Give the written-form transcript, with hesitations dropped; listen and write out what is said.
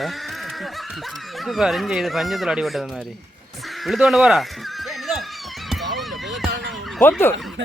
இது பாரு, இங்கே இது பஞ்சத்தில் அடிபட்டது மாதிரி இழுத்து கொண்டு போறா. கொத்து.